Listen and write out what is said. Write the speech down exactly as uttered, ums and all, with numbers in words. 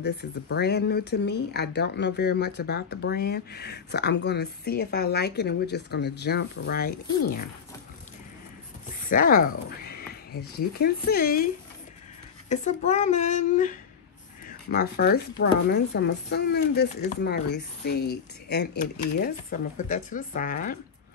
This is brand new to me. I don't know very much about the brand, so I'm gonna see if I like it, and we're just gonna jump right in. So, as you can see, it's a Brahmin. My first Brahmin. So I'm assuming this is my receipt, and it is. So I'm gonna put that to the side.